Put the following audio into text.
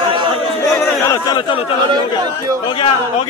चलो चलो चलो चलो, हो गया हो गया।